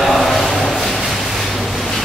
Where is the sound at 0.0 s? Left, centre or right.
Centre.